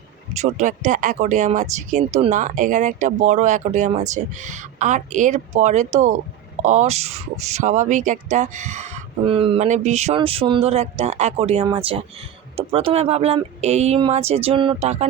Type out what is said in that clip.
ছোট একটা অ্যাকোয়ারিয়াম আছে, কিন্তু না, এখানে একটা বড় অ্যাকোয়ারিয়াম আছে। আর এর পরে তো অস্বাভাবিক একটা মানে ভীষণ সুন্দর একটা অ্যাকোয়ারিয়াম আছে। তো প্রথমে ভাবলাম এই মাছের জন্য টাকা।